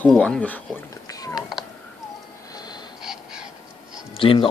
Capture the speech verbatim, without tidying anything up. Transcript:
Go angefreundet. Ja. Sehen